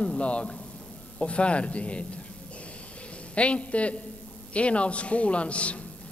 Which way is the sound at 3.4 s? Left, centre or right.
Left.